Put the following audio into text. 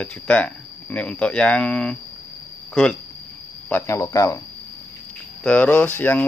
Juta. Ini untuk yang gold, platnya lokal. Terus yang